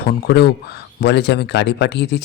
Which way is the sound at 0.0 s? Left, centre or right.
Left.